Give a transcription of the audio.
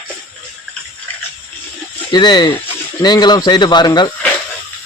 இதை நீங்களும் செய்து பாருங்கள்.